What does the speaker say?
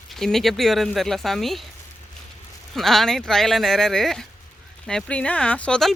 இன்றைக்கி எப்படி வருதுன்னு தெரில சாமி, நானே trial and error. நான் எப்படின்னா சொதல்.